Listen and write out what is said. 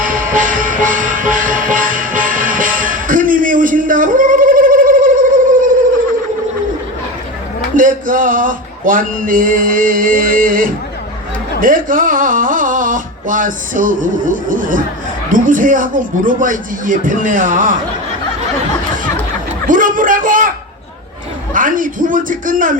그님이 오신다. 내가 왔네. 내가 왔어. 누구세요 하고 물어봐야지. 이에 팬네야. 물어보라고. 아니, 두 번째 끝나면.